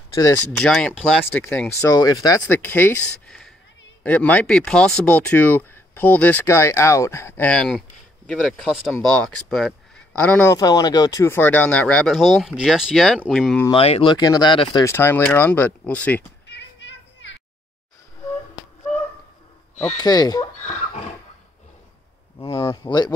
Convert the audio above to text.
to this giant plastic thing. So if that's the case, it might be possible to pull this guy out and give it a custom box, but I don't know if I want to go too far down that rabbit hole just yet. We might look into that if there's time later on, but we'll see. Okay.